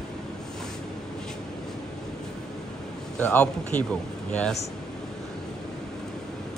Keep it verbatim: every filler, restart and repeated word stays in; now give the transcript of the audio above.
The output cable, yes.